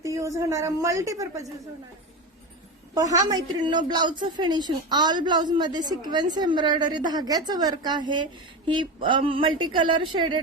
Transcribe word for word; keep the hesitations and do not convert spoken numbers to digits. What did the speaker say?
Use होणारा, multipurpose use होणारा. पहा मैत्रिणींनो, ब्लाऊजचं finishing. All blouse मध्ये सिक्वेन्स एम्ब्रॉयडरी, धाग्याचं वर्क आहे. ही multi colour shaded.